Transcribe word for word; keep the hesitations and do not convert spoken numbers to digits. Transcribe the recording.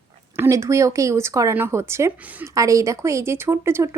মানে ধুয়ে ওকে ইউজ করানো হচ্ছে। আর এই দেখো, এই যে ছোট্ট ছোট্ট।